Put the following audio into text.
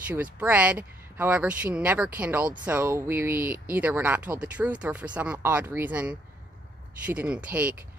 She was bred, however, she never kindled, so we either were not told the truth or for some odd reason she didn't take.